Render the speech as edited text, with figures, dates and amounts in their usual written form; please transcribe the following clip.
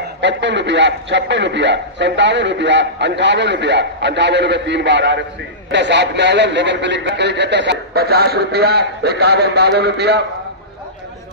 55 रुपया, 56 रुपया, 57 रुपया, 58 रुपया, 58 रुपया 3 बार RFC। साथ में आया लेवल पे लिख 50 रुपया, 51 52 रुपया।